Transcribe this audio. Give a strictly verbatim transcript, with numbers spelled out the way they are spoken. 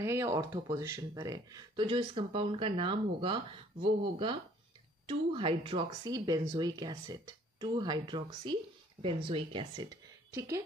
है या ortho position पर है। तो जो इस कंपाउंड का नाम होगा वो होगा two hydroxy benzoic acid, two hydroxy benzoic acid, ठीक है।